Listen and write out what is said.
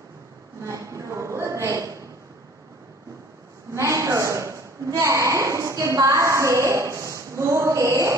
Metro rail, metro rail. Then उसके बाद है वो है।